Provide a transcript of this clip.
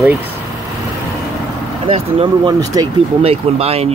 Leaks. And that's the number one mistake people make when buying